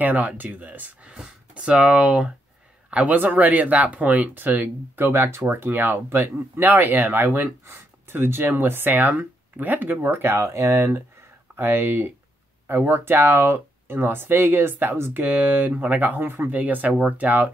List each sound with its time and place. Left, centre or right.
0.0 s speech: right
1.0 s a man's voice: centre; by 11.0 s right
11.5 s speech: right